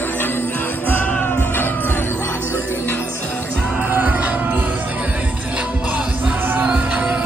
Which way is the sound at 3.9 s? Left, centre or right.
Right.